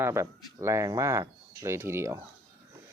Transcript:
แบบแรงมากเลยทีเดียว